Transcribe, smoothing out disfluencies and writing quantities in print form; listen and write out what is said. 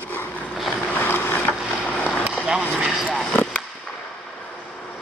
That one's gonna be a shot.